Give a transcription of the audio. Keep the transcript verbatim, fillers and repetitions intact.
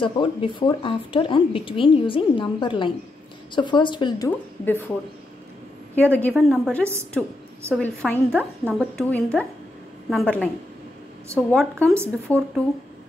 About before, after and between using number line. So first we'll do before. Here the given number is two. So we'll find the number two in the number line. So what comes before two?